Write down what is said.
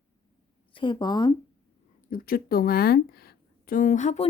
3번 6주 동안 좀 화분.